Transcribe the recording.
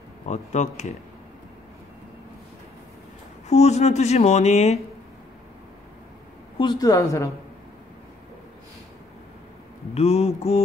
어떻게. Whose는 뜻이 뭐니? Whose 뜻 아는 사람? 누구.